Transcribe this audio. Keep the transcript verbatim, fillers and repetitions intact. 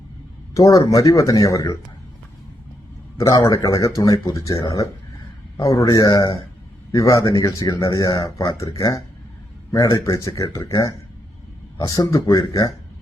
தோழர் மதிவதனி அவர்கள் திராவிட கழக துணை பொதுச் செயலாளர். அவருடைய விவாத நிகழ்ச்சிகள் நிறைய பார்த்துருக்கேன், மேடை பேச்சை கேட்டிருக்கேன், அசந்து போயிருக்கேன்.